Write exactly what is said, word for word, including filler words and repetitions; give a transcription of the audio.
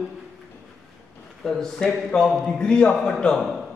Concept of degree of a term.